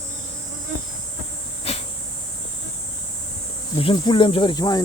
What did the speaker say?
무슨 꿀 냄새가 이렇게 많이.